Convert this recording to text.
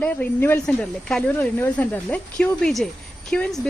Renewal സെന്ററിൽ, Kaloor renewal സെന്ററിൽ QBJ Queen's.